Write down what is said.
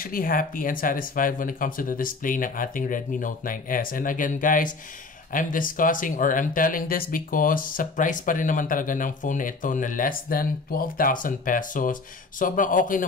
Actually happy and satisfied when it comes to the display ng ating Redmi Note 9S. And again guys, I'm discussing or I'm telling this because sa price pa rin naman talaga ng phone na ito na less than 12,000 pesos. Sobrang okay.